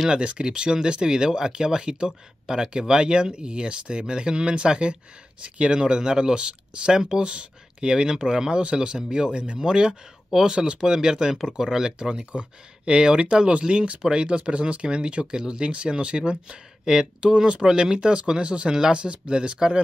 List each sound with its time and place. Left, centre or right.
0.1 s speech: right
7.2 s speech: right